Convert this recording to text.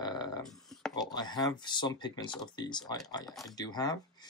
Well, I have some pigments of these. I do have.